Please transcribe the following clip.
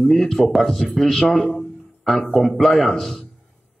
Need for participation and compliance.